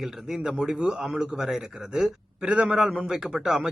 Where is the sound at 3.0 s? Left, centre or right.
Centre.